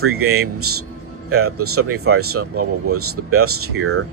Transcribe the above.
Free games at the 75-cent level was the best here.